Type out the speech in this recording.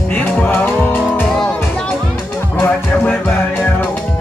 Mi kwa o. Kwa chebwe balia o.